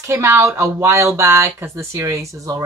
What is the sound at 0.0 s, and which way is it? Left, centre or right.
Speech, right.